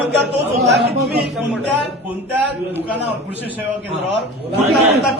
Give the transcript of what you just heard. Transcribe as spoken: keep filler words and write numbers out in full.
मुद्दा तोच होता की तुम्ही कोणत्या कोणत्या दुकानावर, कृषी सेवा केंद्रावर कोणता कोणता.